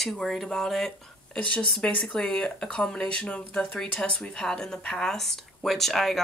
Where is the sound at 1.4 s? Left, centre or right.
Left.